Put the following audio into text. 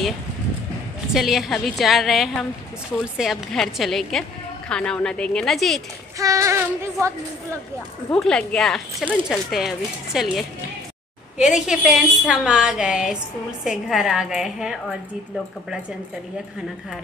चलिए अभी जा रहे हैं हम स्कूल से, अब घर चलेंगे, खाना वाना देंगे ना जीत। हाँ, हम भी बहुत भूख लग गया। भूख लग गया, चलो चलते हैं अभी। चलिए ये देखिए फ्रेंड्स, हम आ गए स्कूल से, घर आ गए हैं और जीत लोग कपड़ा चेंज कर लिया, खाना खा।